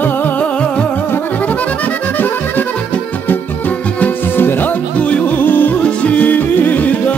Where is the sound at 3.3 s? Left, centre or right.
Left.